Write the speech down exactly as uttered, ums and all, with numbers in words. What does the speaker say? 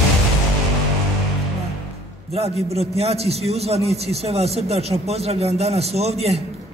Dragi brotnjaci, svi uzvanici, sve vas srdačno pozdravljam danas ovdje.